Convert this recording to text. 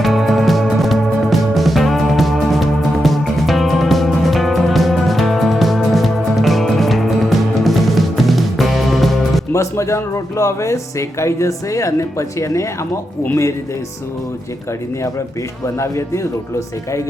મસ્ત મજાનો રોટલો હવે શેકાઈ જશે અને પછી એને આમાં ઉમેરી દઈશું. જે કઢીની આપણે પેસ્ટ બનાવી હતી, રોટલો શેકાઈ.